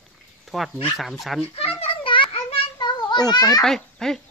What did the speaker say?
ทอดหมูสามชั้น เออ ไป ไป ไป